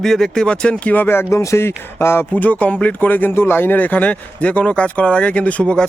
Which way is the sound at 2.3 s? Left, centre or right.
Left.